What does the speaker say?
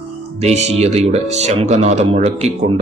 ദേശീയതയുടെ ശംഖനാദം മുഴക്കിക്കൊണ്ട്.